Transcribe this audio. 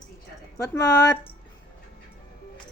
Motmot!